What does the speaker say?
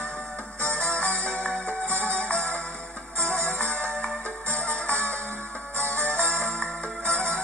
(no speech)